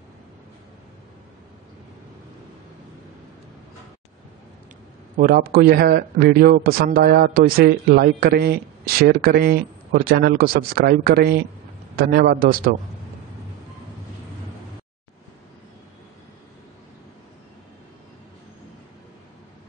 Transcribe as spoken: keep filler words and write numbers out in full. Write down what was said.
और आपको यह वीडियो पसंद आया तो इसे लाइक करें, शेयर करें और चैनल को सब्सक्राइब करें। धन्यवाद दोस्तों।